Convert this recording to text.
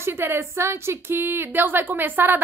Interessante que Deus vai começar a